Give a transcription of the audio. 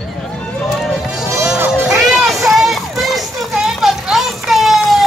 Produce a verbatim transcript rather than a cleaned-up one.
Grüß euch, bist du deppert, auf geht's!